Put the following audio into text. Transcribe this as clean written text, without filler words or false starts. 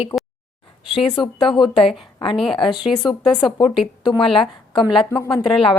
एक श्रीसूक्त होत आहे आणि श्रीसूक्त सपोर्टीत तुम्हाला कमलात्मक मंत्र लावा.